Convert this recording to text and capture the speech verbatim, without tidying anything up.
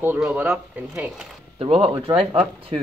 Pull the robot up and hang. The robot will drive up to